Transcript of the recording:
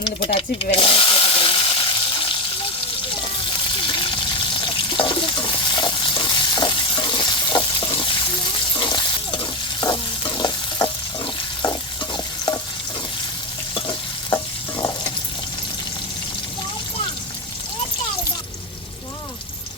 உளுந்து போட்டாச்சு. இப்போ வெங்காயம் சேர்த்துக்கிறோம்.